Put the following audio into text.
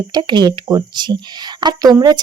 Create করছি। আর তোমরা